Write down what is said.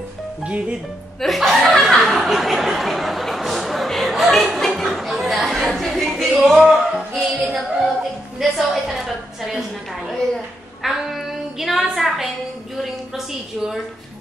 Gilid. Gilid na putik. Hindi, so ito na to, seryoso na tayo. Ang ginawa sa akin during procedure,